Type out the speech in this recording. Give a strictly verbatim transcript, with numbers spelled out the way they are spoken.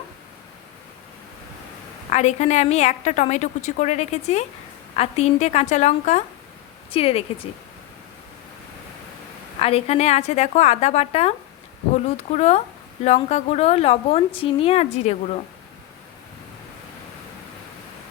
আর এখানে আমি একটা টমেটো কুচি করে রেখেছি আর তিনটে কাঁচা লঙ্কা চিড়ে রেখেছি। আর এখানে আছে দেখো আদা বাটা, হলুদ গুঁড়ো, লঙ্কা গুঁড়ো, লবণ, চিনি আর জিরে গুঁড়ো।